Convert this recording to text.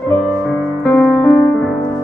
(no speech)